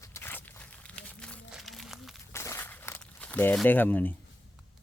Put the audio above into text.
แดดเด้อครับมื้อนี้